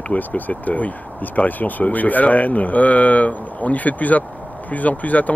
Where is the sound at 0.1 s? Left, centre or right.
Left.